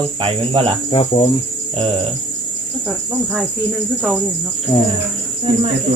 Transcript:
ลงไปแมันบ่ล่ะ ครับผม เออ มันก็ลงท้าย41คือเก่าเนี่ยเนาะ อ๋อ เปลี่ยนแค่ตัว